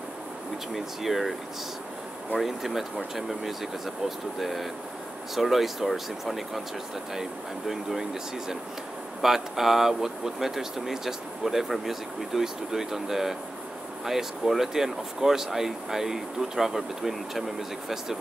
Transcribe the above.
Which means here it's more intimate, more chamber music as opposed to the soloist or symphonic concerts that I'm doing during the season. But what matters to me is just whatever music we do is to do it on the highest quality. And of course, I do travel between chamber music festivals.